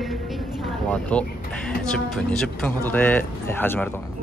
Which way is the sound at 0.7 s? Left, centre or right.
Centre.